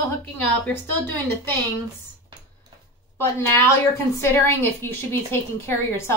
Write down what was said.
Hooking up, you're still doing the things, but now you're considering if you should be taking care of yourself.